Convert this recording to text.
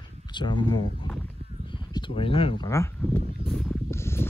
こちらもう人がいないのかな。